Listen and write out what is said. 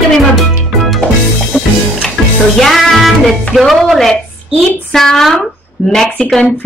Kami So yan, let's go. Let's eat some Mexican food.